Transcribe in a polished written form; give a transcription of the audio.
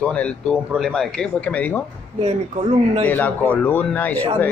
Él tuvo un problema de qué fue que me dijo? De mi columna. De la columna y sufre.